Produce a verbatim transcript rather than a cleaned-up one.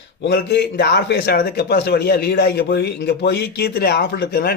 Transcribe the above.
உங்களுக்கு இந்த ஆர்ஃபேஸ் ஆனது கெப்பாசிட்டர் வழியாக லீடாக இங்கே போய் இங்கே போய் கீத்துல ஆஃபில் இருக்கிறதுனால.